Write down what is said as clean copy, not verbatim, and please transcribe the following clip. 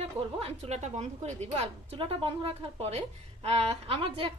করব, আমি চুলাটা বন্ধ করে দিব। আর চুলাটা বন্ধ রাখার পরে আমার যে